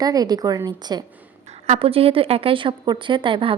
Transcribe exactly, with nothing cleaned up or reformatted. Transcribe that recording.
Ready করে নিচ্ছে। আপু যেহেতু একাই সব করছে, তাই ভাব।